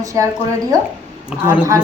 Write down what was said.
Share করে দিও। আর অনেকগুলো।